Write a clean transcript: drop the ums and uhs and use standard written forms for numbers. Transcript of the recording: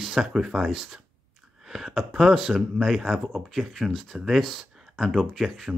Sacrificed. A person may have objections to this and objections.